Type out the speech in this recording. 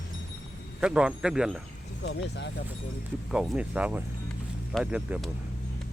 จักดอนจักเดือนเหรอ 19 เมษาครับผสม 19 เมษาเว้ยหลายเดือนเติบเลย